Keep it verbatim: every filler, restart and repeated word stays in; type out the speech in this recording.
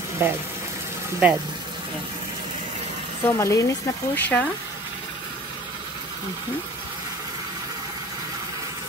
Bed. Bed. Ayan. So, malinis na po siya. Mm-hmm.